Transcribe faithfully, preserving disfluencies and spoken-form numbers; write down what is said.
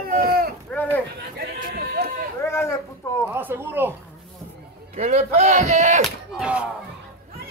Pégale. Pégale, puto. Ah, seguro. ¡Que le pegue! Ah.